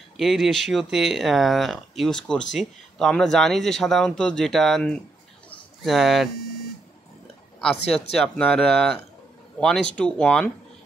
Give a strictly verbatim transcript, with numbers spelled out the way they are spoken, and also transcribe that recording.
এই রেশিওতে ইউজ করছি। তো আমরা জানি যে সাধারণত যেটা আছে হচ্ছে আপনার one is to one.